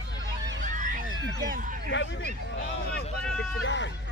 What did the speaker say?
Again. Go with him. 6 to go.